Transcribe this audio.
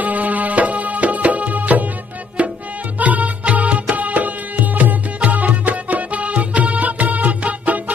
(no speech)